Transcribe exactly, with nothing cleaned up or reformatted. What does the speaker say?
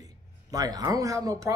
Like, I don't have no problem.